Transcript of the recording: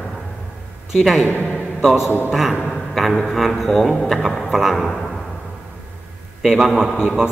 ທີ່ໄດ້ຕໍ່ສູ້ຕ້ານການຮຸກຮານຂອງຈັກກະພັດຝຣັ່ງ. ແຕ່ມາຮອດປີ ຄ.ສ.